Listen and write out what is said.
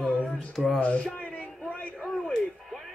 Thrive. Shining bright early.